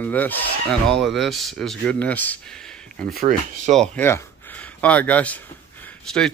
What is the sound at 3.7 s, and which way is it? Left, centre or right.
Speech, centre.